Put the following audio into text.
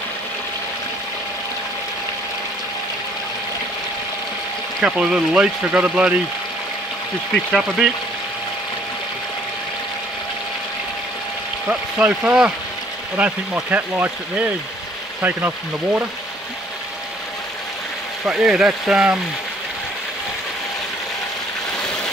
A couple of little leaks I've got to bloody just fix up a bit. But so far, I don't think my cat likes it there. It's taken off from the water. But yeah, that's